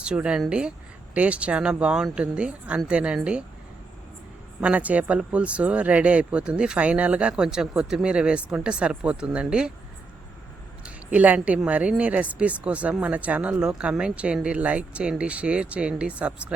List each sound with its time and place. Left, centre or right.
0.0 s speech: centre
4.6 s speech: right
10.8 s a woman's voice: right